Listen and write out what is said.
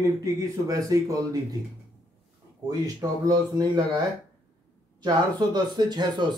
Nifty की सुबह से ही कॉल दी थी, कोई स्टॉप लॉस नहीं लगा है। 410 से 680।